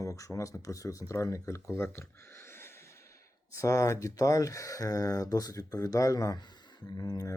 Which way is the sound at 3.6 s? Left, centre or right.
Left.